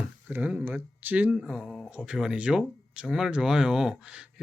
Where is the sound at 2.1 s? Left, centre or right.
Centre.